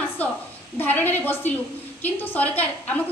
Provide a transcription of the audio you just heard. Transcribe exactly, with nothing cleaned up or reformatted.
ମାସ ଧାରଣାରେ ବସିଲୁ, କିନ୍ତୁ ସରକାର ଆମକୁ।